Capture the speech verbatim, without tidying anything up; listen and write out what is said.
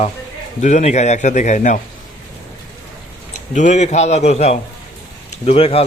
দুজনেই খাই, একসাথে খাই। নাও, দুপুরে খাওয়া দাওয়া করছাও? দুপুরে খাওয়া।